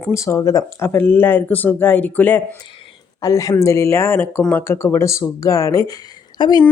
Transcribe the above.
സ്വാഗതം. അപ്പോൾ എല്ലാവർക്കും സുഖമായിരിക്കൂലേ? അൽഹംദുലില്ലാ, എനക്കും മക്കൾക്കും ഇവിടെ സുഖമാണ്. അപ്പോൾ ഇന്ന്